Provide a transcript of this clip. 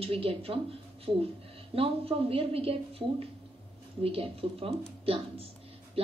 We get from food. Now from where we get food? We get food from plants.